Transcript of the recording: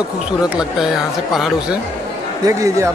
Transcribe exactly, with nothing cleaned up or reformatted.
खूबसूरत लगता है यहाँ से पहाड़ों से, देख लीजिए आप।